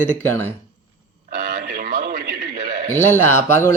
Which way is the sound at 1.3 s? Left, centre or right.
Right.